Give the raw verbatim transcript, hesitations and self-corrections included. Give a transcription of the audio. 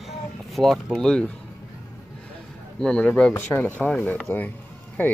A Flock Baloo. Remember, everybody was trying to find that thing. Hey.